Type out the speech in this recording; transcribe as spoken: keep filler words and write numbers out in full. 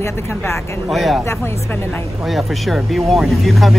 We have to come back and Oh, yeah. definitely spend the night. Oh yeah, for sure. Be warned. If you come